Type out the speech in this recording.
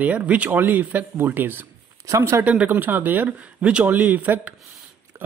There which only affect voltage. Some certain recommendation are there which only affect.